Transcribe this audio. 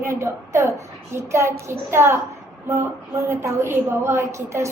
Doktor jika kita mengetahui bahawa kita.